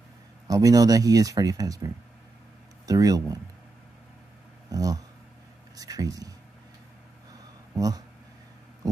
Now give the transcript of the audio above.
We know that he is Freddy Fazbear. The real one. Oh, it's crazy. Well,